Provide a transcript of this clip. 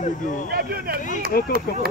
Ok, ok.